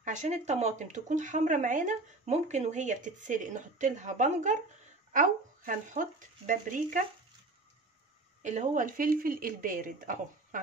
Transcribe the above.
عشان الطماطم تكون حمرا معانا ممكن وهي بتتسلق نحط لها بنجر أو هنحط بابريكا اللي هو الفلفل البارد اهو.